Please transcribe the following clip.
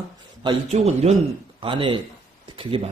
아, 이쪽은 이런 안에 그게 많.